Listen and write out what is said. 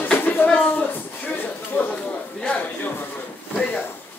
Давайте тут. Чуєте? Тоже давай. Я. Де я?